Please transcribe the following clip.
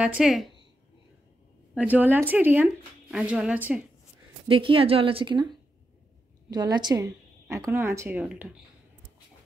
আছে জল আছে রিয়ান, আর জল আছে? দেখি আর জল আছে কিনা। জল আছে, এখনও আছে জলটা।